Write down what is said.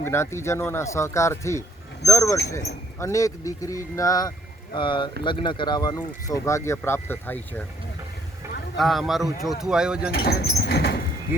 જ્ઞાતિજનોના સહકારથી દર વર્ષે અનેક દીકરીના લગ્ન કરાવવાનું સૌભાગ્ય પ્રાપ્ત થાય છે. આ અમારું ચોથું આયોજન છે.